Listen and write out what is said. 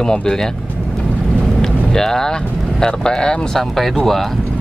Mobilnya ya, RPM sampai 2.